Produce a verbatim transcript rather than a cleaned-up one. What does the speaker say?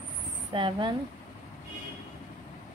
seven.